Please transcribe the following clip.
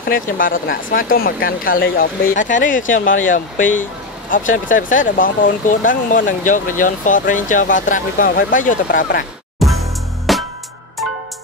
គ្នាខ្ញុំបាទរតនៈស្វាគមន៍មកកាន់ College of B ហើយថ្ងៃនេះគឺខ្ញុំមកនិយាយអំពី option ពិសេសៗដែលបងប្អូនគួរដឹងមុននឹងយករថយន្ត Ford Ranger Wildtrak 2023យកទៅប្រើប្រាស់។